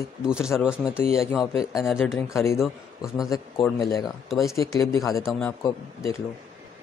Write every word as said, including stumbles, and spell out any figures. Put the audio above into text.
दूसरे सर्वर्स में तो ये है कि वहाँ पे एनर्जी ड्रिंक खरीदो, उसमें से कोड मिलेगा। तो भाई इसकी क्लिप दिखा देता हूँ मैं आपको, देख लो।